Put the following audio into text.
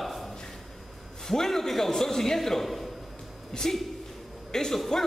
¿Fue lo que causó el siniestro? Y sí, eso fue.